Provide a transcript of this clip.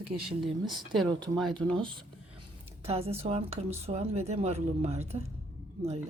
Yeşilliğimiz dereotu, maydanoz, taze soğan, kırmızı soğan ve de marulum vardı. Bunları.